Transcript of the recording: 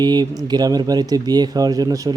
গ্রামের বাড়িতে বিয়ে খাওয়ার জন্য চলে।